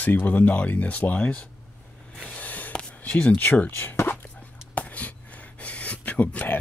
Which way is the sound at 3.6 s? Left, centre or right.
Left.